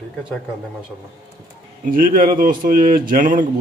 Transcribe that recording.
ठीक है, चेक कर लें माशाल्लाह। जी प्यारे दोस्तों, ये जेन्युइन।